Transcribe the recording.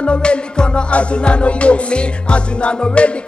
No weli kono aduna no yurmi, aduna no weli.